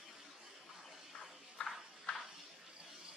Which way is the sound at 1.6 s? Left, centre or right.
Left.